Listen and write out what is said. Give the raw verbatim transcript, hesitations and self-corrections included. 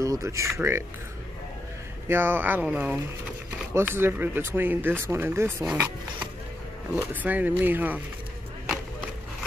Do the trick. Y'all, I don't know. What's the difference between this one and this one? It look the same to me, huh?